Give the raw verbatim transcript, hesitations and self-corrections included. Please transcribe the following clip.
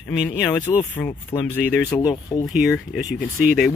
I mean, you know, it's a little flimsy. There's a little hole here, as you can see. They